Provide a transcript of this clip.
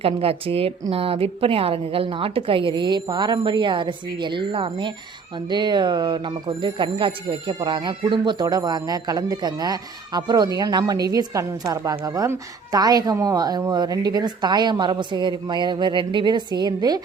கண்காட்சி, விற்பனை அரங்குகள், நாட்டு காய்கறி, பாரம்பரிய அரிசி, இது எல்லாமே வந்து நமக்கு வந்து கண்காட்சிக்கு வைக்க போகிறாங்க. குடும்பத்தோடு வாங்க, கலந்துக்கங்க. அப்புறம் பார்த்திங்கன்னா நம்ம நிவிஸ் கண்ணன் சார்பாகவும் தாயகமும் ரெண்டு பேரும் தாயக மரபு சேகரிப்பு மையம் ரெண்டு பேரும் சேர்ந்து.